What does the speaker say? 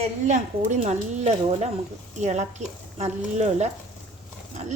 എല്ലാം കൂടി നല്ലതുപോലെ നമുക്ക് ഇളക്കി നല്ലപോലെ.